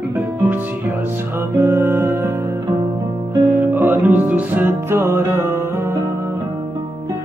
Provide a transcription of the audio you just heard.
بپرسی از همه هنوز دوست دارم.